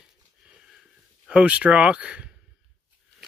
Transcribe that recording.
Host rock.